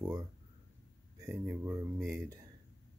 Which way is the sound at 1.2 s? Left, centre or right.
Centre.